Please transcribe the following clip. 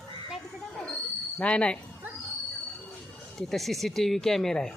नाही, नाही, तिथं CCTV camera आहे.